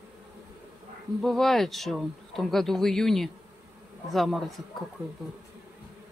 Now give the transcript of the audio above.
Бывает же он. В том году в июне заморозок какой был.